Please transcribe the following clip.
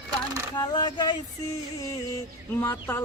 পাংখা লাগাইছি মাতাল।